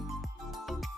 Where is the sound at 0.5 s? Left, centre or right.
Centre.